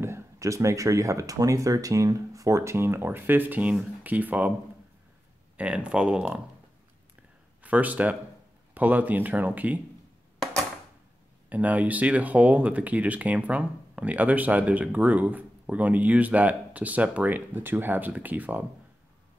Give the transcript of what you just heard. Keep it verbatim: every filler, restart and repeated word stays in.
Just make sure you have a twenty thirteen, fourteen, or fifteen key fob and follow along. First step, pull out the internal key. And now you see the hole that the key just came from. On the other side there's a groove. We're going to use that to separate the two halves of the key fob.